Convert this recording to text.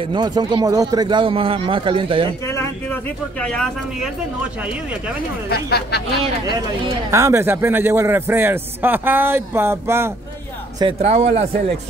No, son como 2, 3 grados más caliente allá. Es que él ha sentido así porque allá a San Miguel de noche ha ido y aquí ha venido de día. Mira, mira. Ah, hombre, apenas llegó el refresco. Ay, papá. Se trajo a la selección.